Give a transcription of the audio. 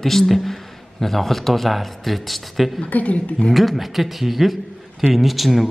Шүү дээ. Ингээл онхолдуулаад итрээд шүү дээ. Макет хийдэг. Ингээл макет хийгээл тэгээ эний чинь.